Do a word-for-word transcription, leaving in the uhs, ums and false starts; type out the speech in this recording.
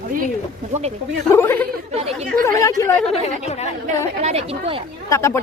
เหมือนอ้วกเด็กเลย เวลาเด็กกิน ไม่น่ากินเลย เวลาเด็กกินกล้วยอ่ะ ตับตับบ